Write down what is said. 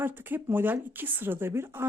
Artık hep model iki sırada bir.